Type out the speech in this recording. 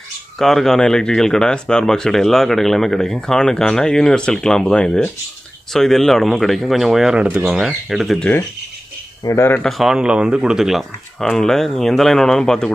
காருக்கான electrical கடை, spare box கடை, எல்லா கடைகளுமே கிடைக்கும். ஹார்னுக்கான யூனிவர்சல் கிளாம்பு தான் இது. ஸோ இது எல்லா இடமும் கிடைக்கும். கொஞ்சம் உயரம் எடுத்துக்கோங்க. எடுத்துகிட்டு நீங்கள் டைரெக்டாக ஹார்னில் வந்து கொடுத்துக்கலாம். ஹார்னில் நீங்கள் எந்த லைன் வேணாலும் பார்த்து.